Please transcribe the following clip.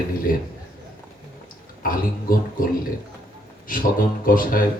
নিলেন, আলিঙ্গন করলেন। সদন কষায়।